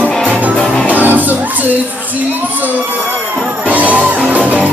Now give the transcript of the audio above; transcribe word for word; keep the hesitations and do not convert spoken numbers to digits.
Some say she's so.